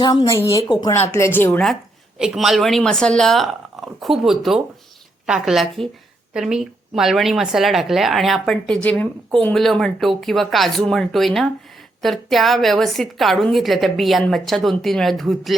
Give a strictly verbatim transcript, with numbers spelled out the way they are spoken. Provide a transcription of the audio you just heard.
नाही आहे कोकणातल्या जेवणात. एक मालवणी मसाला खूप होतो टाकला की, तर मी मालवणी मसाला टाकला आहे. आणि आपण ते जे कोंगलं म्हणतो किंवा काजू म्हणतोय ना, तर त्या व्यवस्थित काढून घेतल्या त्या बियांमधच्या, दोन तीन वेळा धुतल्या.